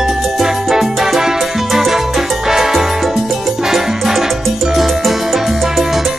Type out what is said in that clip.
(no speech)